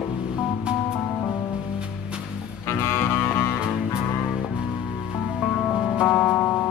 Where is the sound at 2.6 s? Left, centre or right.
Left.